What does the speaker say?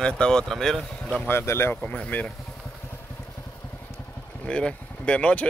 Esta otra, miren, vamos a ver de lejos cómo se mira. Miren, de noche.